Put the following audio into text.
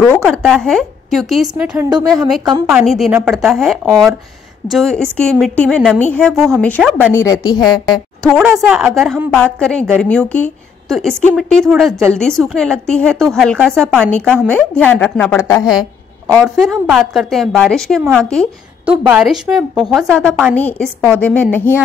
Grow करता है, क्योंकि इसमें ठंडों में हमें कम पानी देना पड़ता है और जो इसकी मिट्टी में नमी है वो हमेशा बनी रहती है। थोड़ा सा अगर हम बात करें गर्मियों की तो इसकी मिट्टी थोड़ा जल्दी सूखने लगती है, तो हल्का सा पानी का हमें ध्यान रखना पड़ता है। और फिर हम बात करते हैं बारिश के माह की, तो बारिश में बहुत ज़्यादा पानी इस पौधे में नहीं।